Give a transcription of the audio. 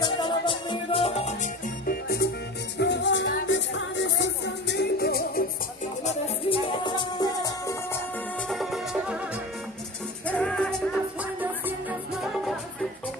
Cántalo conmigo. ¿Dónde están esos amigos que me decían? Que en las buenas y en las malas.